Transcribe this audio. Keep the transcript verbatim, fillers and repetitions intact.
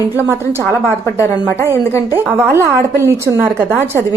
ఇంట్లో మాత్రం చాలా బాధపడ్డారు అనమాట. ఎందుకంటే వాళ్ళ ఆడపిల్లని ఇచ్చున్నారు కదా చదివి.